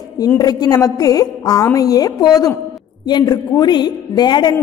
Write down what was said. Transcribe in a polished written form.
இன்றைக்கு நமக்கு ஆமையே போதும் என்று கூறி வேடன்.